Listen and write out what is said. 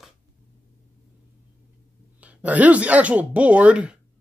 Now here's the actual board.